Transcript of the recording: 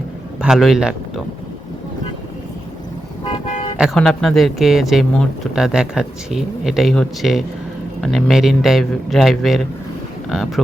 ভালোই লাগতো। এখন আপনাদেরকে যে মুহূর্তটা দেখাচ্ছি এটাই হচ্ছে মানে মেরিন ড্রাইভের।